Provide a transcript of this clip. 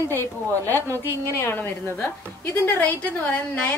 Type പോലെ നോക്കി ഇങ്ങനെയാണ് വരുന്നത്. ഇതിന്റെ റേറ്റ് എന്ന് പറയുന്നത്.